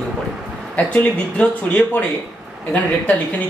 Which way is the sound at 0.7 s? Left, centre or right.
Centre.